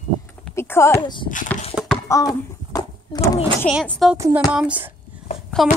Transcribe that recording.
Because, there's only a chance though, because my mom's coming.